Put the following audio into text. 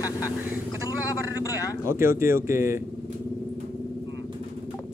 Ketemu lah kabar dari bro ya. Oke.